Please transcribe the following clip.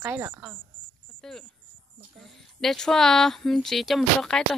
Qaib lawm. De tshuaj me ntsis coj mus tso qaib rau.